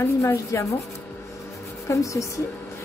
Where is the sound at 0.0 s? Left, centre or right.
Left.